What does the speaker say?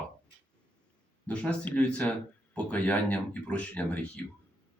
Душа зцілюється покаянням і прощенням гріхів.